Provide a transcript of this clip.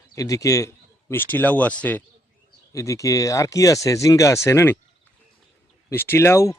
এদিকে মিষ্টি লাউ আছে, এদিকে আর কি আছে, জিঙ্গা আছে না নি? মিষ্টি লাউ।